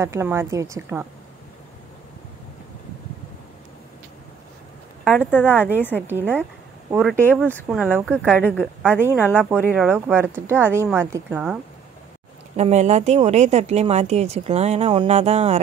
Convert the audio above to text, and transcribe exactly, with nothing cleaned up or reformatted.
தட்டில் மாற்றி வச்சுக்கலாம். அடுத்ததாக அதே சட்டியில் ஒரு டேபிள் ஸ்பூன் அளவுக்கு கடுகு, அதையும் நல்லா பொரியிற அளவுக்கு வறுத்துட்டு அதையும் மாற்றிக்கலாம். நம்ம எல்லாத்தையும் ஒரே தட்டிலே மாற்றி வச்சுக்கலாம், ஏன்னா ஒன்றா தான்.